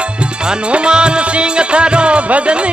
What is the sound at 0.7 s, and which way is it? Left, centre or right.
Music, right.